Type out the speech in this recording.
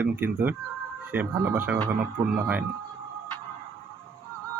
কিন্তু সে ভালোবাসা কখনো পূর্ণ হয়নি।